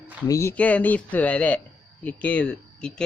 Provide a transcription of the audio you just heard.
มีกิ๊กเกอร์นี่สวยเลยกิ๊กเกอร์กิ๊กเกอร์